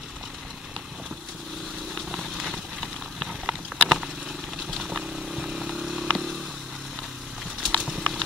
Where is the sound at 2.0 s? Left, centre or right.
Centre.